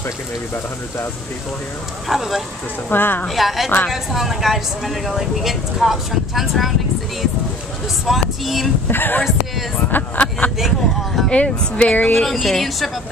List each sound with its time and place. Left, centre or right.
2.0 s speech: centre
2.9 s speech: left
3.3 s speech: centre
8.0 s speech: centre
8.8 s speech: left
11.2 s speech: left
12.2 s speech: centre